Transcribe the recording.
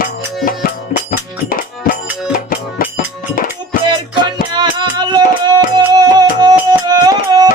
রূপের কন্যা।